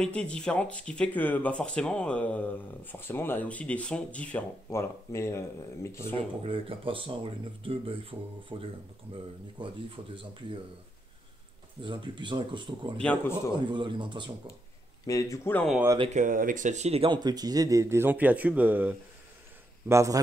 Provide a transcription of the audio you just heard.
Différentes, ce qui fait que bah, forcément, on a aussi des sons différents. Voilà, mais qui sont. Pour que les Kappa 100 ou les 9.2, ben, il faut comme Nico a dit, il faut des amplis puissants et costauds, quoi, bien costauds, au niveau de l'alimentation, quoi. Mais du coup, là, avec celle-ci, les gars, on peut utiliser des amplis à tube bah, vraiment.